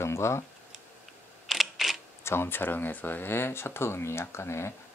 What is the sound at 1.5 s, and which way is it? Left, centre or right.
Camera, centre.